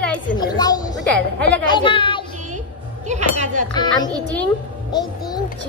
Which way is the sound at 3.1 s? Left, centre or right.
Right.